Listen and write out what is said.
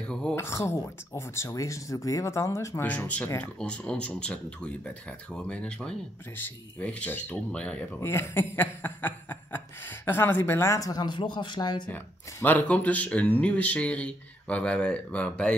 Gehoord. Gehoord. Of het zo is, is natuurlijk weer wat anders. Maar Dus ons ontzettend goede bed gaat gewoon mee naar Spanje. Precies. Weegt 6 ton, maar ja, je hebt er wat bij. We gaan het hierbij laten. We gaan de vlog afsluiten. Ja. Maar er komt dus een nieuwe serie waarbij